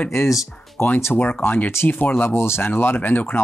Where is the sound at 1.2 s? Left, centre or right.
Left.